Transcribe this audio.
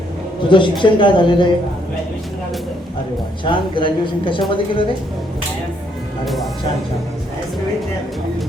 तुझं शिक्षण काय झालेलं आहे? अरे वा, छान. ग्रॅज्युएशन कशामध्ये केलं रे? अरे वा, छान छान.